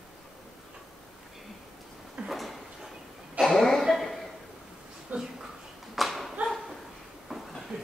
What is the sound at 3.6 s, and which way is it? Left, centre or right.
Cough, centre.